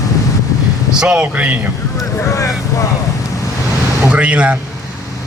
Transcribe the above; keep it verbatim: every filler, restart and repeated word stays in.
Слава Україні! Україна.